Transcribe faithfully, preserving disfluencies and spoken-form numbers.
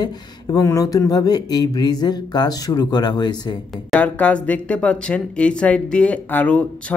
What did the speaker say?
এবং নতুনভাবে এই ব্রিজের কাজ শুরু করা হয়েছে। তার কাজ দেখতে পাচ্ছেন এই সাইড দিয়ে আরও।